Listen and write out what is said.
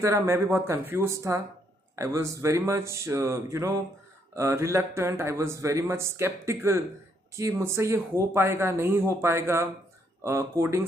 तरह मैं भी बहुत कंफ्यूज था। I was very much reluctant, I was very much skeptical कि मुझसे ये हो पाएगा, नहीं हो पाएगा, कोडिंग।